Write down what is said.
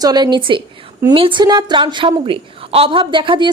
জলের নিচে, মিলছে না ত্রাণ সামগ্রী, অভাব দেখা।